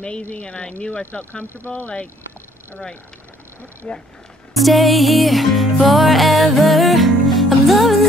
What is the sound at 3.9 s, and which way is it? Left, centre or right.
Speech, left.